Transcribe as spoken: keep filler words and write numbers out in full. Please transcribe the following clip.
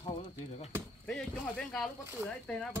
Bây giờ chúng ở bên gà lúc bắt từ đấy tên nó.